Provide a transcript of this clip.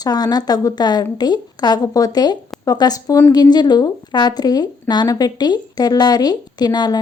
చాలా తగ్గుతాయండి. కాకపోతే ఒక స్పూన్ గింజలు రాత్రి నానబెట్టి తెల్లారి తినాలండి.